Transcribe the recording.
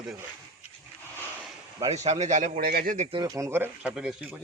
দেখো, বাড়ির সামনে জালে পড়ে গেছে, দেখতে হবে ফোন করে সাপটা রেস্কিউ করছে।